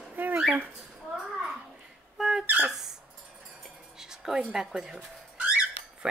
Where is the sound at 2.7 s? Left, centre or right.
Centre.